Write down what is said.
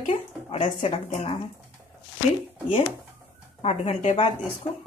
और ऐसे रख देना है। फिर ये 8 घंटे बाद इसको।